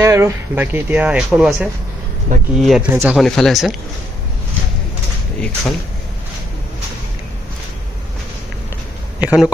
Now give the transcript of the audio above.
আৰু বাকী এতিয়া এখনো আছে, বাকী এডভেঞ্চাৰখন ইফালে আছে, এইখনো।